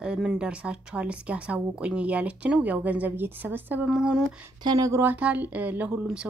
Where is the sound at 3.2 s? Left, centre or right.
Right.